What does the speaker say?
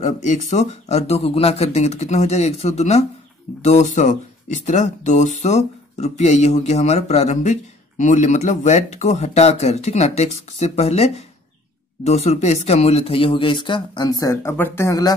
अब 100 और 2 को गुना कर देंगे तो कितना हो जाएगा, 100 दूना 200, इस तरह 200 रुपया। ये हो गया हमारा प्रारंभिक मूल्य, मतलब वैट को हटाकर, ठीक ना, टैक्स से पहले 200 रुपया इसका मूल्य था। ये हो गया इसका आंसर। अब बढ़ते हैं अगला।